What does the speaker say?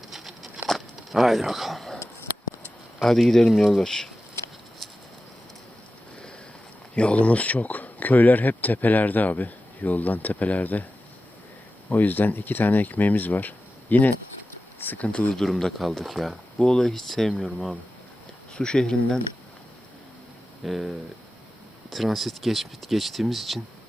Haydi bakalım. Hadi gidelim yoldaş. Yolumuz çok. Köyler hep tepelerde abi. Yoldan tepelerde. O yüzden iki tane ekmeğimiz var. Yine sıkıntılı durumda kaldık ya. Bu olayı hiç sevmiyorum abi. Su şehrinden transit geçtiğimiz için.